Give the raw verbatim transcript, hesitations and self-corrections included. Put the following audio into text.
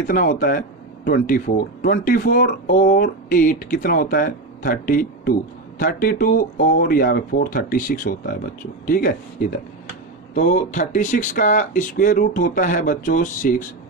कितना होता है? Twenty four. Twenty four और एट कितना होता है? Thirty two. Thirty two और या four thirty six होता है बच्चों, ठीक है। इधर तो थर्टी सिक्स का स्क्वायर रूट होता है बच्चों सिक्स।